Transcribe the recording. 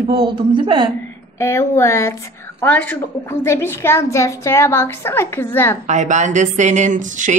Gibi oldum, değil mi? Evet. Ay, şurada okul demişken deftere baksana kızım. Ay, ben de senin şey.